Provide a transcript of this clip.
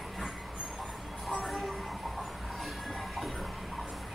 (no speech)